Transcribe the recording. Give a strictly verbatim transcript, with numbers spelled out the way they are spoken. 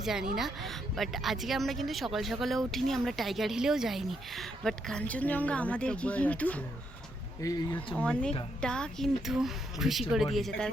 জানি না, বাট আজকে আমরা কিন্তু সকাল সকালেও উঠিনি, আমরা টাইগার হিলেও যাইনি, বাট কাঞ্চনজঙ্ঘা আমাদেরকে কিন্তু অনেকটা কিন্তু খুশি করে দিয়েছে। তার।